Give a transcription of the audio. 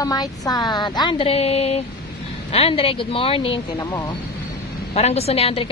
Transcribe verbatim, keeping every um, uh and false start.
Sand. Andre! Andre, good morning. Tingnan mo. Parang gusto ni Andre.